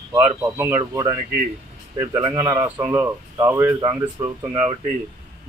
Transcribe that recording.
వారు పబ్బం గడుపుకోవడానికి రేపు తెలంగాణ రాష్ట్రంలో కాబోయేది కాంగ్రెస్ ప్రభుత్వం కాబట్టి.